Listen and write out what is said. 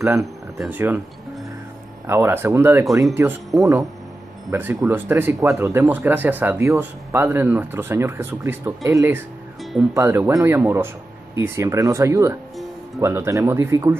Plan, atención. Ahora, Segunda de Corintios 1, versículos 3 y 4. Demos gracias a Dios, Padre de nuestro Señor Jesucristo. Él es un Padre bueno y amoroso y siempre nos ayuda. Cuando tenemos dificultades,